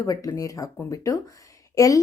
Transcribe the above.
ಬಟ್ಲು ನೀರು ಹಾಕ್ಕೊಂಡ್ಬಿಟ್ಟು ಎಲ್ಲ.